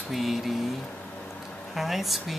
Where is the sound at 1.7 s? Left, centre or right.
Centre.